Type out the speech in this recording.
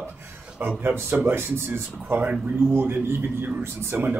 We have some licenses requiring renewal in even years and some in